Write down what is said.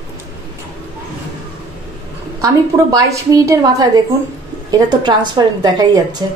আমি পুরো 22 মিনিটের মাথায় দেখুন, এটা তো ট্রান্সপারেন্ট দেখাই যাচ্ছে।